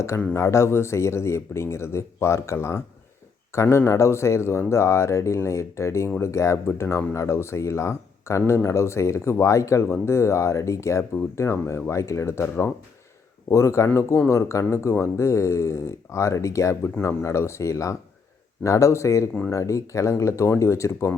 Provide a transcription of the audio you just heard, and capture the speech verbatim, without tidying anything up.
கண் நடவு செய்கிறது எப்படிங்கிறது பார்க்கலாம். கன்று நடவு செய்கிறது வந்து ஆறு அடி இல்லைனா எட்டு அடியும் கூட கேப் விட்டு நாம் நடவு செய்யலாம். கன்று நடவு செய்கிறதுக்கு வாய்க்கால் வந்து ஆறு அடி கேப்பு விட்டு நம்ம வாய்க்கால் எடுத்துடுறோம். ஒரு கன்றுக்கும் இன்னொரு கன்றுக்கும் வந்து ஆறு அடி கேப் விட்டு நாம் நடவு செய்யலாம். நடவு செய்கிறதுக்கு முன்னாடி கிழங்குல தோண்டி வச்சுருப்போம்.